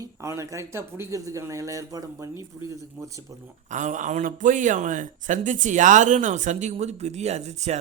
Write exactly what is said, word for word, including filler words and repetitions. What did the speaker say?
அவனை கரெக்டாக பிடிக்கிறதுக்கான எல்லா ஏற்பாடும் பண்ணி பிடிக்கிறதுக்கு முயற்சி பண்ணுவான். அவன் அவனை போய் அவன் சந்தித்து யாருன்னு அவன் சந்திக்கும் போது பெரிய அதிர்ச்சியாக.